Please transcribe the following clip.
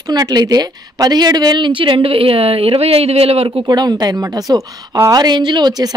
చూసుకున్నట్లయితే 17,000 నుంచి 25,000 వరకు కూడా ఉంటాయన్నమాట. సో ఆ రేంజ్లో వచ్చే.